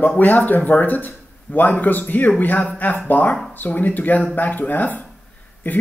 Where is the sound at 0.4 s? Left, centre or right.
Left.